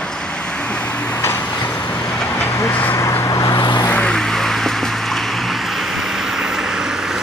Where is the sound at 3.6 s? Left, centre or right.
Left.